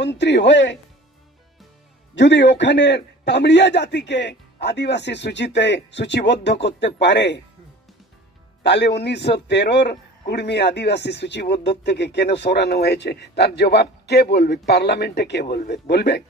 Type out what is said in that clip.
মন্ত্রী হয়ে যদি ওখানে তামড়িয়া জাতিকে আদিবাসী সূচিতে সূচিবদ্ধ করতে পারে, তাহলে 1913-র কুর্মী আদিবাসী সূচিবদ্ধ থেকে কেন সরানো হয়েছে তার জবাব কে বলবে? পার্লামেন্টে কে বলবে? বলবে?